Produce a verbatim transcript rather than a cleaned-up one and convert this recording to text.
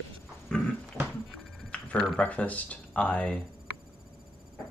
For breakfast, I